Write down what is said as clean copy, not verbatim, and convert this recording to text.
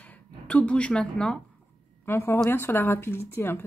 Tout bouge maintenant. Donc on revient sur la rapidité, hein,